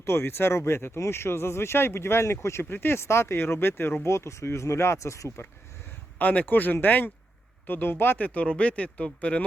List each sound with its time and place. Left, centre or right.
0.0 s speech: left
2.6 s speech: left
4.0 s speech: left
6.1 s speech: left
8.3 s speech: left